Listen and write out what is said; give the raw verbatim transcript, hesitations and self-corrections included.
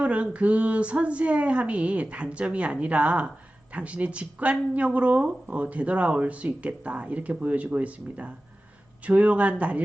그 섬세함이 단점이 아니라 당신의 직관력으로 어, 되돌아올 수 있겠다. 이렇게 보여주고 있습니다. 조용한 다리를.